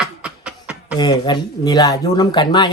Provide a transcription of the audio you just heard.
เออกันนี่ล่ะอยู่น้ำกันมา